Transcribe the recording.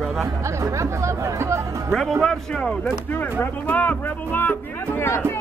Okay, Rebel Love. Rebel Love Show. Let's do it. Rebel Love, Rebel Love. Get in here.